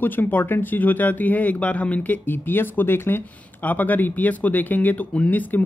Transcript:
कुछ इंपॉर्टेंट चीज़ हो जाती है, एक बार हम इनके ईपीएस को देख लें। आप अगर ईपीएस को देखेंगे तो 19 के।